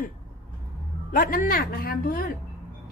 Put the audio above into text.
ลดน้ำหนักนะคะเพื่อน